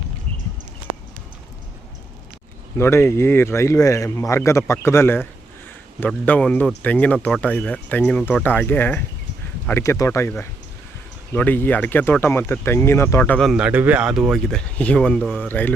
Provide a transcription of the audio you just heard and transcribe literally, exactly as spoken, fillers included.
ನೋಡಿ, ಈ ರೈಲ್ವೆ ಮಾರ್ಗದ ಪಕ್ಕದಲ್ಲೇ ದೊಡ್ಡ ಒಂದು ತೆಂಗಿನ ತೋಟ ಇದೆ. ತೆಂಗಿನ ತೋಟ ಹಾಗೆ ಅಡಿಕೆ ತೋಟ ಇದೆ. ನೋಡಿ, ಈ ಅಡಿಕೆ ತೋಟ ಮತ್ತು ತೆಂಗಿನ ತೋಟದ ನಡುವೆ ಹಾದು ಹೋಗಿದೆ ಈ ಒಂದು ರೈಲ್ವೆ.